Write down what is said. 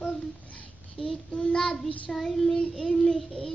يحيطون بشيء من علمه.